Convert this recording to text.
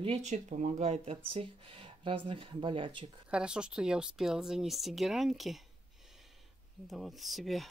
Лечит, помогает от всех разных болячек. Хорошо, что я успела занести гераньки. Да вот себе.